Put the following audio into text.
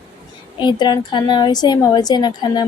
એ ત્રણ ખાના હોય છે, એમાં વચ્ચેના ખાના.